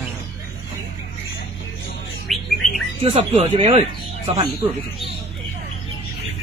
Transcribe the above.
Chưa sập cửa chị bé ơi, sập hẳn cái cửa cái chị.